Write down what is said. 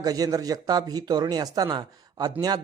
गजेंद्र जगताप ही तरुणी असताना अज्ञात.